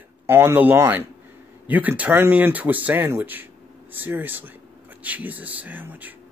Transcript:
on the line. You can turn me into a sandwich. Seriously, a Cheez-It sandwich.